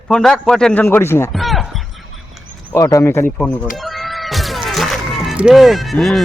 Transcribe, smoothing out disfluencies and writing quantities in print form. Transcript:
Phone রাখ, পরে tension করিস না। ওটা আমি খালি ফোন করে রে।